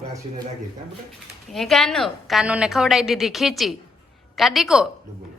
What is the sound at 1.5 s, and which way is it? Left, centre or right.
A woman's voice, centre.